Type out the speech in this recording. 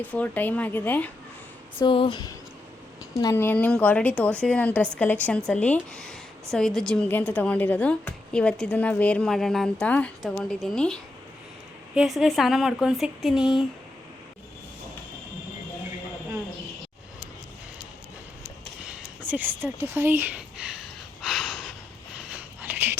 4 time ಆಗಿದೆ. So ನಾನು ನಿಮ್ಗೆ ಆಲ್ರೆಡಿ ತೋರಿಸಿದೆ ನನ್ನ ಡ್ರೆಸ್ ಕಲೆಕ್ಷನ್ಸಲ್ಲಿ. ಸೊ ಇದು ಜಿಮ್ಗೆ ಅಂತ ತೊಗೊಂಡಿರೋದು. ಇವತ್ತಿದನ್ನು ವೇರ್ ಮಾಡೋಣ ಅಂತ ತೊಗೊಂಡಿದ್ದೀನಿ. ಎಸ್ ಗೈಸ್, ಸ್ನಾನ ಮಾಡ್ಕೊಂಡು ಸಿಗ್ತೀನಿ. 6:35 already.